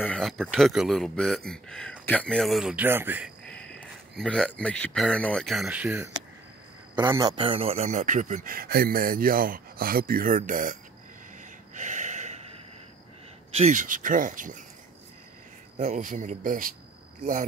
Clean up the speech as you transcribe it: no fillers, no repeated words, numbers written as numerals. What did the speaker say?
I partook a little bit and got me a little jumpy. But that makes you paranoid kind of shit. But I'm not paranoid and I'm not tripping. Hey, man, y'all, I hope you heard that. Jesus Christ, man. That was some of the best, loudest.